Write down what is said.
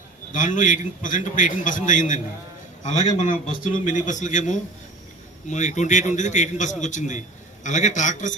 దానిలో 18%, ఇప్పుడు 18% అయ్యిందండి. అలాగే మన బస్సులు, మినీ బస్సులకేమో 28 ఉండేది, 18%కి వచ్చింది. అలాగే ట్రాక్టర్స్.